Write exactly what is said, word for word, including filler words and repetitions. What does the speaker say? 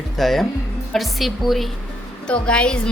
થાય એમ. ફરસી પૂરી. તો ગાઈઝ.